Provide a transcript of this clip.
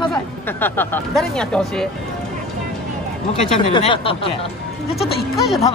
なさい。誰にやってほしい？もう一回チャンネルね。オッケー。じゃあちょっと一回じゃ多分。